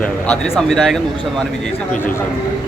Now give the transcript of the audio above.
അതിൽ സംവിധായകൻ 100% വിജയിച്ചിട്ടുണ്ട്. വിജയിച്ചു.